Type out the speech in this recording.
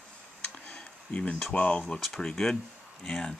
Even 12 looks pretty good, and